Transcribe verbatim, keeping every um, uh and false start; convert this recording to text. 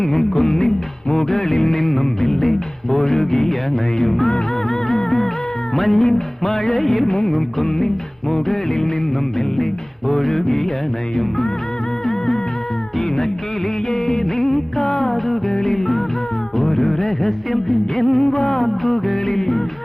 കുന്നിൻ മുകളിൽ നിന്നും മെല്ലെ ഒഴുകിയണയും. മഞ്ഞിൻ മഴയിൽ മുങ്ങും കുന്നിൻ മുകളിൽ നിന്നും മെല്ലെ ഒഴുകിയണയും. ഇണക്കിളിയേ നിൻ കാതുകളിൽ ഒരു രഹസ്യം എൻ വാക്കുകളിൽ.